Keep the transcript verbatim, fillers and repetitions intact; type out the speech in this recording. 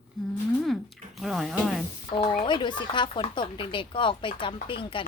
อืม อร่อย อร่อย โอ้ยดูสิคะฝนตกเด็กๆก็ออกไป jumping กัน